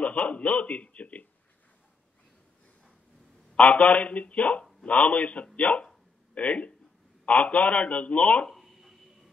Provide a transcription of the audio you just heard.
Na atiricyate. Akara is mithya, nama is satya, and akara does not